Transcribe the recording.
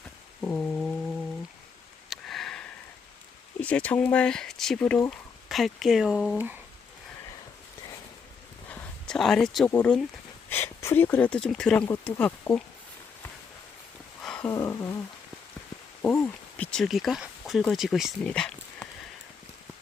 오, 이제 정말 집으로 갈게요. 저 아래쪽으로는 풀이 그래도 좀 덜한 것도 같고, 오, 빗줄기가 굵어지고 있습니다.